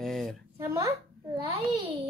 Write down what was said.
Sama like.